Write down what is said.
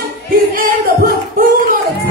He's able to put food on the